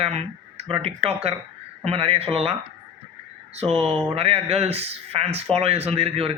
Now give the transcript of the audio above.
அப்புறம் டிக்டாக்கர், நம்ம நிறைய சொல்லலாம். ஸோ நிறையா girls fans followers வந்து இருக்குது இவருக்கு.